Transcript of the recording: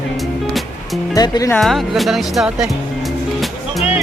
Te, pili na ha. Gaganda ng isda, ate.